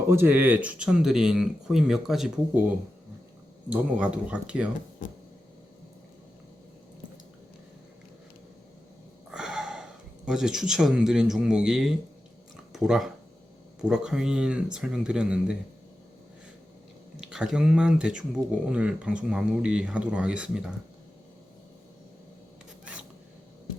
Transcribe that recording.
어제 추천드린 코인 몇 가지 보고 넘어가도록 할게요. 어제 추천드린 종목이 보라코인 설명드렸는데 가격만 대충 보고 오늘 방송 마무리 하도록 하겠습니다.